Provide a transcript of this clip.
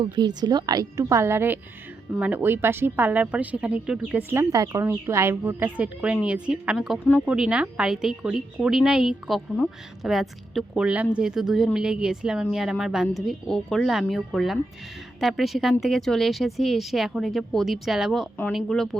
ভিড় ছিল। আর একটু পার্লারে, মানে ওই পাশেই পার্লার পরে সেখানে একটু ঢুকেছিলাম, তার কারণে একটু আইব্রোটা সেট করে নিয়েছি। আমি কখনো করি না, বাড়িতেই করি, করি নাই কখনো, তবে আজকে একটু করলাম, যেহেতু দুজন মিলে গিয়েছিলাম, আমি আর আমার বান্ধবী, ও করলো আমিও করলাম। তারপরে সেখান থেকে চলে এসেছি, এসে এখন এই যে প্রদীপ জ্বালাবো, অনেকগুলো।